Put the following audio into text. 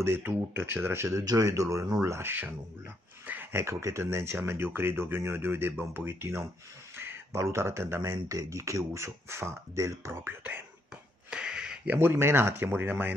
Tutto, eccetera, eccetera, gioia e dolore, non lascia nulla. Ecco perché tendenzialmente io credo che ognuno di noi debba un pochettino valutare attentamente di che uso fa del proprio tempo. Gli amori mai nati, gli amori mai